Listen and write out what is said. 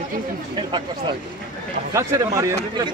Κάτσε ρε Μαρία, δεν βλέπω.